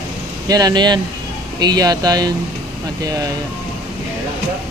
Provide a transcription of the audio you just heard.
Yan, ano yan? A yata yan. Ate Yaya.